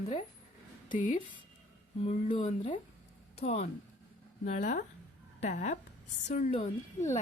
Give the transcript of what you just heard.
ಅಂದರೆ ಥೀಫ್, ಮುಳ್ಳು ಅಂದರೆ ಥಾರ್ನ್, ನಳ ಟ್ಯಾಪ್, ಸುಳ್ಳು ಅಂದರೆ.